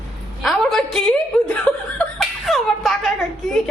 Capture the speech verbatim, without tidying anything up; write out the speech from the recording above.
আবার কয় কি? আবার তাকায় কয় কি?